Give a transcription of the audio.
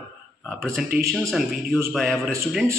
presentations and videos by our students.